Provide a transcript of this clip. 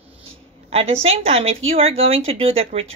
At the same time, if you are going to do that